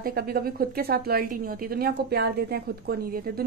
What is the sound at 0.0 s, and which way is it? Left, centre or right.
A woman's voice, right.